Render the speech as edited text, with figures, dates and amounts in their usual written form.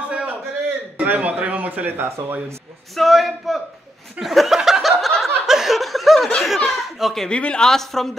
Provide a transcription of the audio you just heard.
Try mo magsalita. So, ayun. So, ayun po. Okay, we will ask from